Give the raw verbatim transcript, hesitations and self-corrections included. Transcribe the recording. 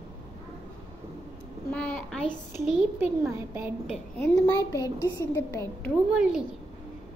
My I sleep in my bed and my bed is in the bedroom only.